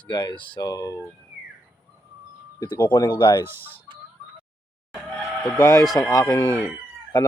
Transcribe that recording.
Guys, so dito kukunin ko, guys. Ito guys, ang aking.